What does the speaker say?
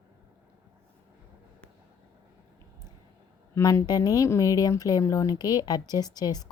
మంటని medium ఫ్లేమ్లోనికి adjust చేసుకో.